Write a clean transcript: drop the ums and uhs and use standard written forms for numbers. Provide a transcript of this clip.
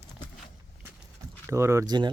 Door original.